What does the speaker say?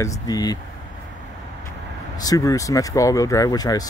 As the Subaru symmetrical all-wheel drive, which I